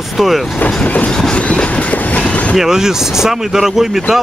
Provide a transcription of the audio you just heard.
Стоит? Не, подожди, самый дорогой металл.